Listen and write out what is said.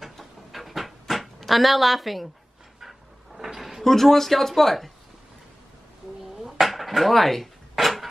I'm not laughing. Who drew on Scout's butt? Me. Why?